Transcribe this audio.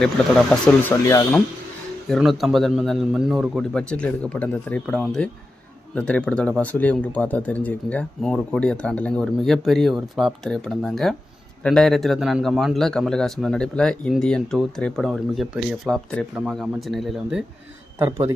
திரைப்படத்தோட வசூல் சொல்லி ஆகணும். 250 முதல் 300 கோடி பட்ஜெட்டில் எடுக்கப்பட்ட அந்த திரைப்படம் வந்து இந்த திரைப்படத்தோட வசூலே உங்களுக்கு பார்த்தா தெரிஞ்சுக்குங்க. 100 கோடியை தாண்டலைங்க. ஒரு மிகப்பெரிய ஒரு ஃப்ளாப் திரைப்படம் தாங்க. 2024ஆம் ஆண்டில் கமல்ஹாசன் நடிப்பில் இந்தியன் 2 திரைப்படம் ஒரு மிகப்பெரிய ஃப்ளாப் திரைப்படமாக அமைஞ்ச நிலையில் வந்து தற்போது.